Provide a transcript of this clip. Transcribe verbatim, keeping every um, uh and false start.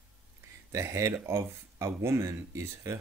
The head of a woman is her.